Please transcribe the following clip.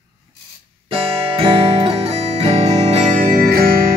(no speech)